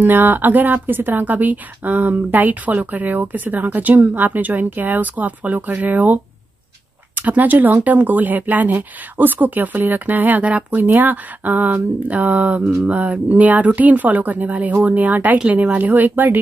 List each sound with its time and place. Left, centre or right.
0.0 s speech: right